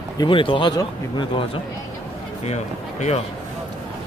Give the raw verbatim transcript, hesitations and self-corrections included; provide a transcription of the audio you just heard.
이분이 더 하죠? 이분이 더 하죠? 저기요, 저기요.